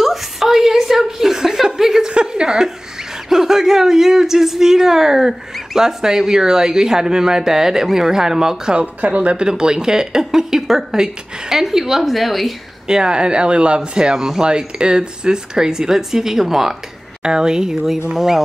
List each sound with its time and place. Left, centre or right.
0.0 s chuckle: centre
2.0 s a sound: right
3.3 s speech: centre
8.7 s speech: right; by 12.5 s centre
12.8 s speech: right
14.1 s speech: centre
14.4 s speech: right
17.2 s speech: centre